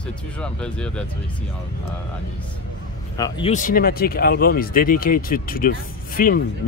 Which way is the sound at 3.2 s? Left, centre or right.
Left.